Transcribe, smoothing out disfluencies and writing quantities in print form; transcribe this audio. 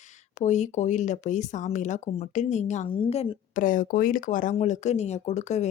போய் கோயிலில் போய் சாமியெல்லாம் கும்பிட்டு நீங்கள் அங்கே கோயிலுக்கு வரவங்களுக்கு நீங்கள் கொடுக்க.